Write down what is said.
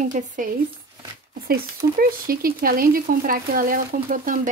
36. Achei super chique, que além de comprar aquilo ali, ela comprou também.